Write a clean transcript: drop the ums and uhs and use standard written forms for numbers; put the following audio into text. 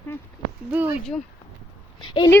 Bu ucum. Elif.